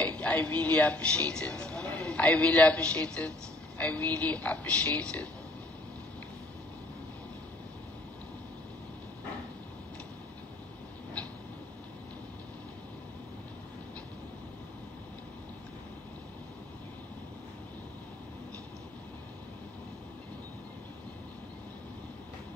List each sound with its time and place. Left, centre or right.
0.0 s speech: centre